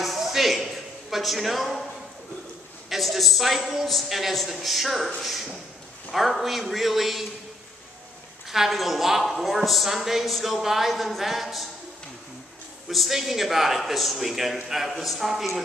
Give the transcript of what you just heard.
Think, but you know, as disciples and as the church, aren't we really having a lot more Sundays go by than that? I was thinking about it this week, and I was talking with